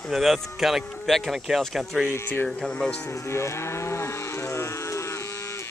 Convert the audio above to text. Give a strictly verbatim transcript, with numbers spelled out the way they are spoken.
You know, that's kind of that kind of cow's kind of three tier, kind of most of the deal. Uh,